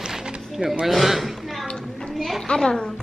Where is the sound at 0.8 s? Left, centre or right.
Centre.